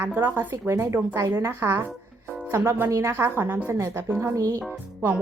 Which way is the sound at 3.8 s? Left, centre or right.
Right.